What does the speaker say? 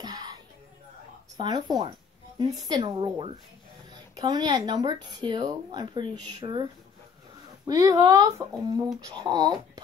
Guy. His final form, Incineroar. Coming in at number 2, I'm pretty sure, we have a Machamp.